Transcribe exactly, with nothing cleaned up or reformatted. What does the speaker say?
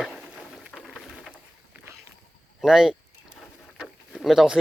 นาย ไม่ต้องซื้อ